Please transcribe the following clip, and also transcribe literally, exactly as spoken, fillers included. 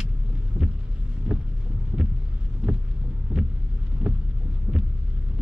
(no speech)